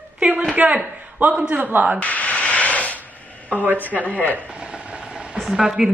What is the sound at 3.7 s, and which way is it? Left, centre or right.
Speech, left.